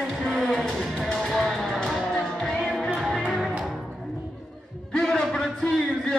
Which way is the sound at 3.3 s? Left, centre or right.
Centre.